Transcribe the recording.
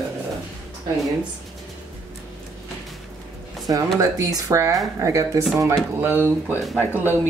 Onions. So I'm gonna let these fry. I got this on like low, but like a low